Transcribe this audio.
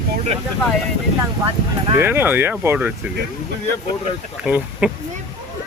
ஏன்னா ஏன் பவுடர் வச்சிருக்க? விபூதியே பவுடர். ஓ.